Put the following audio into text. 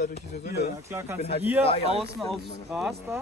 Durch diese Rille. Hier, na klar kannst du hier außen aufs Gras da.